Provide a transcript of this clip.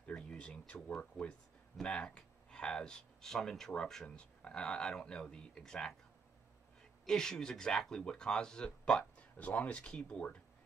they're using to work with Mac has some interruptions. I don't know the exact issues, exactly what causes it, but as long as keyboard